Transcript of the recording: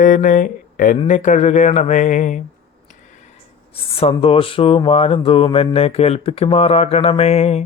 എന്നെ കഴുകണമേ. സന്തോഷവും ആനന്ദവും എന്നെ കേൾപ്പിക്കുമാറാക്കണമേ.